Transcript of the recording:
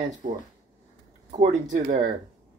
For, according to their